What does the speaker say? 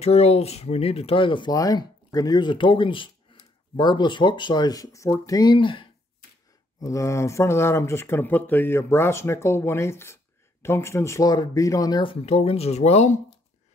Materials we need to tie the fly. We're going to use a Togens barbless hook, size 14. In front of that, I'm just going to put the brass nickel 1/8 tungsten slotted bead on there from Togens as well.